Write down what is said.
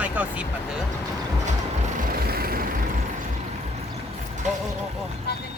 190อ่ะเธอ โอ้โอ้โอ้โอ้